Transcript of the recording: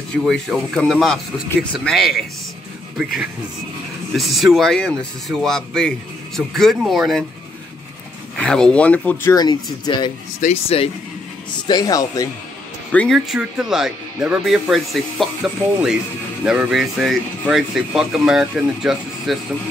Situation, overcome them obstacles, kick some ass. Because this is who I am. This is who I be. So good morning. Have a wonderful journey today. Stay safe. Stay healthy. Bring your truth to light. Never be afraid to say fuck the police. Never be afraid to say fuck America and the justice system.